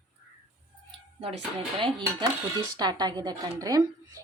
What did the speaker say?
ನೋಡಿ ಸ್ನೇಹಿತರೆ, ಈಗ ಕುದಿ ಸ್ಟಾರ್ಟ್ ಆಗಿದೆ ಕಣ್ರಿ.